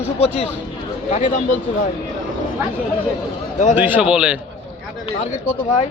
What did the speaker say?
225 কাকে দাম বলছে ভাই? 200 বলে। টার্গেট কত ভাই?